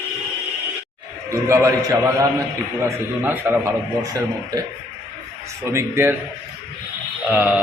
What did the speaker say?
দুর্গাবাড়ি চা বাগান ত্রিপুরা শুধু না, সারা ভারতবর্ষের মধ্যে শ্রমিকদের।